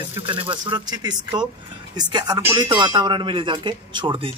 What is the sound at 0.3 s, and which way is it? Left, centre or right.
Speech, centre.